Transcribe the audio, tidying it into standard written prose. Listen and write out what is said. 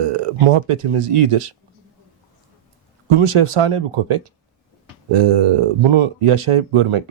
Muhabbetimiz iyidir. Gümüş efsane bir köpek. Bunu yaşayıp görmek